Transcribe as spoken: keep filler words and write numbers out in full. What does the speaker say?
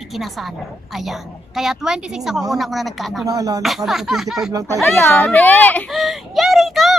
Ikinasal. Ayan. Kaya twenty-six ako una ko na nagkaanak. Hindi ko naalala, kala ko twenty-five lang tayo kinasal. Yari! Yari ka!